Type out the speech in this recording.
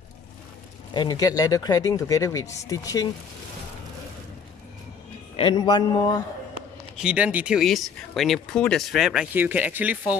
And you get leather cladding together with stitching. And one more hidden detail is when you pull the strap right here, you can actually fold.